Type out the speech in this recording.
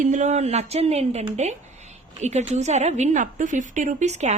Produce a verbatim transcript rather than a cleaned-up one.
ఇందులో నచ్చింది ఏంటంటే ఇక్కడ చూసారా win up to fifty rupees cash.